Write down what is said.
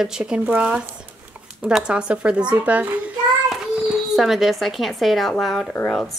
Chicken broth. That's also for the zuppa. Some of this, I can't say it out loud or else